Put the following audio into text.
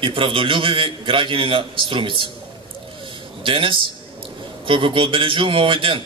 и правдолюбиви граѓани на Струмица. Денес, кога го одбележуваме овој ден,